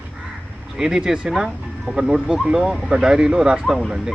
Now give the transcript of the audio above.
ఏది చేసినా ఒక నోట్బుక్లో, ఒక డైరీలో రాస్తూ ఉండండి.